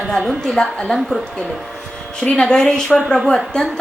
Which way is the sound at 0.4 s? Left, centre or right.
Centre.